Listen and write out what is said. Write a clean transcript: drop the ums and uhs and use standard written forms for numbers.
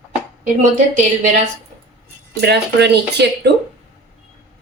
এর মধ্যে তেল ব্রাশ করে নিচ্ছি একটু।